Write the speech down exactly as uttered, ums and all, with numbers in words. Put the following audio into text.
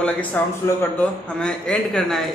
बोला कि sound slow कर दो, हमें एंड करना है।